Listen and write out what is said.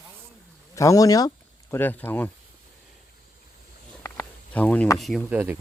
장원이야? 그래, 장원. 장원이 뭐 신경 써야 돼.